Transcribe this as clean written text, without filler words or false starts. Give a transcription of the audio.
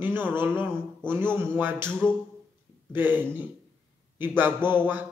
Nínú ọ̀rọ̀ Ọlọ́run, òun ni ó mú wa dúró. Bẹ́ẹ̀ ni ìgbàgbọ́ wa.